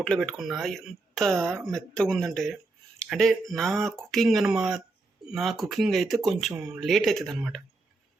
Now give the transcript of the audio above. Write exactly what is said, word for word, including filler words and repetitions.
నోట్లో పెట్టుకున్నా ఎంత మెత్తగా ఉందంటే, అంటే నా కుకింగ్ అనమా నా కుకింగ్ అయితే కొంచెం లేట్ అవుతుంది అనమాట.